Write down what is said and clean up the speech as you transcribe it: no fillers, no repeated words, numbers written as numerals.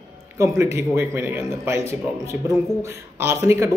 Complete ठीक हो गए एक महीने के अंदर पाइल्स की प्रॉब्लम से। पर उनको आर्सेनिक का।